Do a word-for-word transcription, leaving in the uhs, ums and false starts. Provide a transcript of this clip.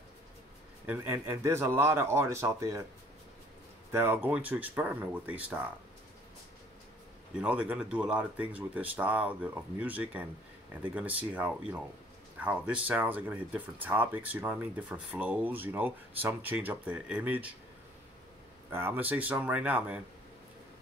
And, and, and there's a lot of artists out there that are going to experiment with their style. You know, they're gonna do a lot of things with their style of music, and, and they're gonna see how, you know, how this sounds. They're gonna hit different topics, you know what I mean? Different flows, you know. Some change up their image. Uh, I'm gonna say something right now, man.